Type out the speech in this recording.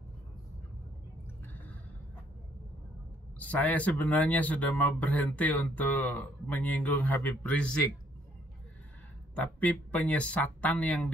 Saya sebenarnya sudah mau berhenti untuk menyinggung Habib Rizieq, tapi penyesatan yang